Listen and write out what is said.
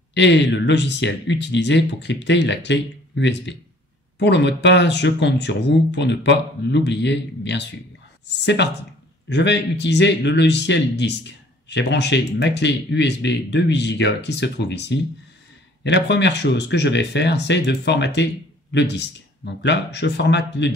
Et le logiciel utilisé pour crypter la clé USB. Pour le mot de passe, je compte sur vous pour ne pas l'oublier, bien sûr. C'est parti. Je vais utiliser le logiciel disque. J'ai branché ma clé USB de 8 Go qui se trouve ici. Et la première chose que je vais faire, c'est de formater le disque. Donc là, je formate le